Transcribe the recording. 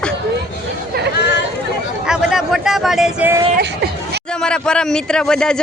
આ બધા ફોટા પાડે છે. જો મારા પરમ મિત્ર બધા. જો.